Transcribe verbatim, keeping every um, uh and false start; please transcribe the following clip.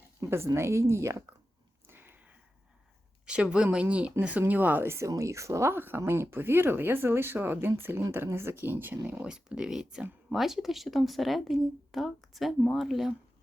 Без неї ніяк. Щоб ви мені не сумнівалися в моїх словах, а мені повірили, я залишила один циліндр незакінчений. Ось, подивіться. Бачите, що там всередині? Так, це марля.